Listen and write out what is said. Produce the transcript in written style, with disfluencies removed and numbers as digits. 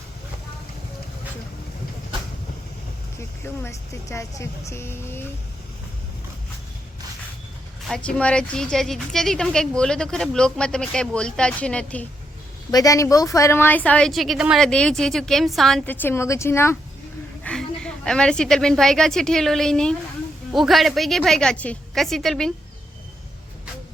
જો, કેટલું મસ્ત ચાચક છે. આજે મારા જીજાજી, જીજાજી, તમે કંઈક બોલો તો ખરા. બ્લોકમાં તમે કંઈ બોલતા જ નથી. બધાની બહુ ફરમાઈશ આવે છે કે તમારા દેવ જીજુ કેમ શાંત છે મગજના. અમારા શીતલબેન ભાઈગા છે ઠેલો લઈને, ઉઘાડે પૈકે ભાઈગા છે કા શીતલબેન?